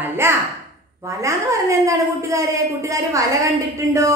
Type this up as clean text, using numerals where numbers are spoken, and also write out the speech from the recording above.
വല. വല എന്ന് പറഞ്ഞ എന്താണ് കൂട്ടുകാരെ? കൂട്ടുകാര് വല കണ്ടിട്ടുണ്ടോ?